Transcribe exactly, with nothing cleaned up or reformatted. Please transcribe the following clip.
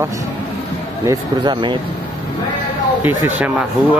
Nesse cruzamento que se chama Rua.